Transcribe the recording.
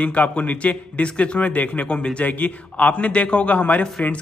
Link आपको नीचे description में देखने को मिल जाएगी। आपने देखा होगा हमारे फ्रेंड्स।